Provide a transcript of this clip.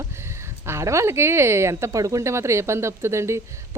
ఆడవాళ్ళకి ఎంత పడుకుంటే మాత్రం ఏ పని తప్పుతుందండి.